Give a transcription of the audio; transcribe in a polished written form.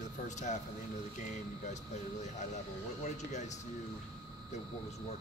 The first half and the end of the game, you guys played at a really high level. What did you guys do that what was working?